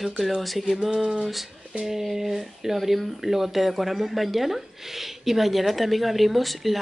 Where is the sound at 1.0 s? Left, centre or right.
Right.